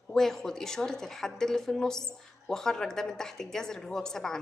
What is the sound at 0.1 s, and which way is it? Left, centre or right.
A woman's voice, centre.